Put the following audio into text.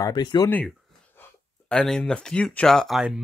If you're new. And in the future, I